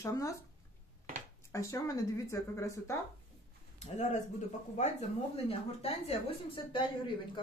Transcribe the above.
В нас. А ще в мене, дивіться, яка красота. Зараз буду пакувати замовлення. Гортензія 85 гривень.